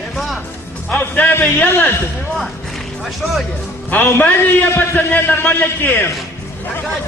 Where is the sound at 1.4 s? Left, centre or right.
Left.